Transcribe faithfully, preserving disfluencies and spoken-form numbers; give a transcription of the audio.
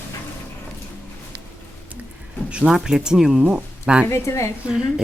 Şunlar platinyum mu? Ben Evet evet. Hı hı.